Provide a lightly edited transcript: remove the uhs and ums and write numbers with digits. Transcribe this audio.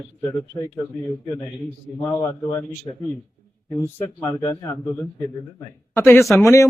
अशी दडपशाही करणे योग्य नाही. सीमा बांधवांनी कधी हिंसक मार्गाने आंदोलन केलेलं नाही. आता हे सन्माननीय.